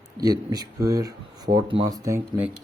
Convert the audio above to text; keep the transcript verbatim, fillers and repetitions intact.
yetmiş bir Ford Mustang Mach.